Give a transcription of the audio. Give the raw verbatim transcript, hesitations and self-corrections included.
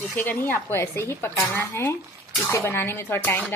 सूखेगा नहीं, आपको ऐसे ही पकाना है। इसे बनाने में थोड़ा टाइम।